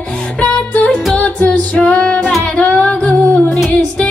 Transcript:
ラッと一つ商売道具にして。